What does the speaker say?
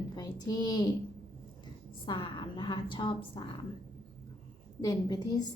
ไปที่ 3 นะคะ ชอบ 3 เด่นไปที่